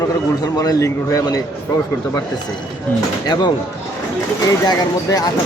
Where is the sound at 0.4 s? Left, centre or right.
Left.